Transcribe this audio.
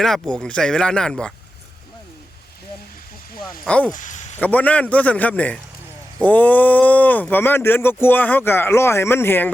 ลาปลูกนี่ใช้เวลานานบ่ มันเดือนกว่าๆ นี่ เอ้า ก็บ่นานตัวซั่นครับเนี่ย โอ้ ประมาณเดือนกว่าๆ เฮาก็รอให้มันแห้ง